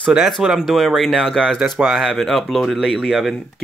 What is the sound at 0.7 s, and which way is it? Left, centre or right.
Speech, centre.